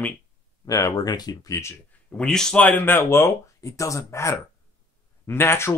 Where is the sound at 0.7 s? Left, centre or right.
Left.